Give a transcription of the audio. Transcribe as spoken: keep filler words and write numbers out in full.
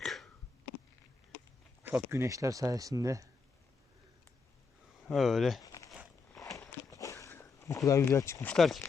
Ufak güneşler sayesinde öyle o kadar güzel çıkmışlar ki.